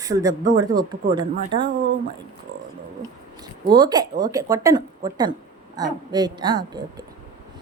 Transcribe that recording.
అసలు దెబ్బ కొడితే ఒప్పుకోడు అనమాట. Oh my God. Okay okay, కొట్టను కొట్టను. Wait, okay okay.